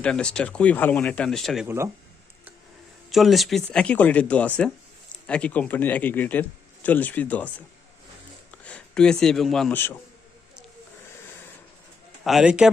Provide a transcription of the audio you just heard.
Transistor খুবই ভালো মানের ট্রানজিস্টার এগুলো। 40 পিস একই কোয়ালিটির দেওয়া আছে, একই কোম্পানির একই গ্রেডের 40 পিস দেওয়া আছে, 2AC এবং 5200। আর এই।